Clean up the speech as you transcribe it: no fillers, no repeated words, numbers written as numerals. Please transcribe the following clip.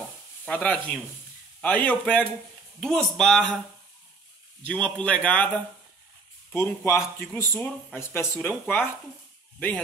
Quadradinho. Aí eu pego duas barras de 1 polegada por 1/4 de grossura. A espessura é 1/4, bem.